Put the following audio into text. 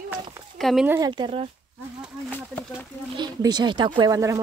Camino hacia el terror. Ajá, ay, una película así. Bicha, esta cueva no la.